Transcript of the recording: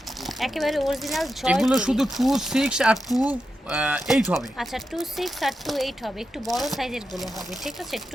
একেবারে অরিজিনাল। এগুলো শুধু 26 আর 28 হবে। আচ্ছা, 26 আর 28 হবে, একটু বড় সাইজের গুলো হবে, ঠিক আছে।